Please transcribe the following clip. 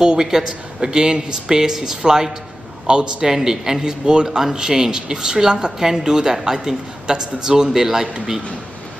4 wickets, again his pace, his flight, outstanding, and he's bowled unchanged. If Sri Lanka can do that, I think that's the zone they like to be in.